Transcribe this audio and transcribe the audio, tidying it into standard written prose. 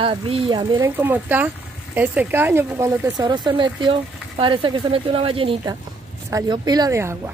Miren cómo está ese caño, porque cuando Tesoro se metió, parece que se metió una ballenita. Salió pila de agua.